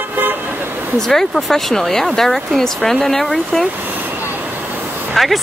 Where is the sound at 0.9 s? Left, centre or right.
Centre.